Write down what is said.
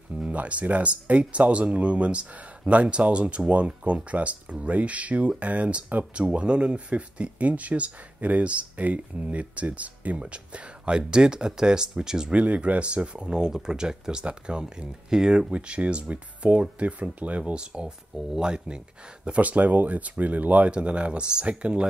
nice. It has 8,000 lumens, 9,000 to 1 contrast ratio, and up to 150 inches it is a nitid image. I did a test which is really aggressive on all the projectors that come in here, which is with 4 different levels of lightning. The first level, it's really light, and then I have a second